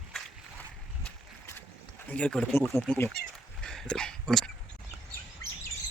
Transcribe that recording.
இங்கே இருக்க.